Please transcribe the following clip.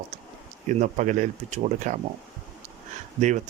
ഇന്ന് പകലേൽപ്പിച്ചു കൊടുക്കാമോ? ദൈവത്തിന്.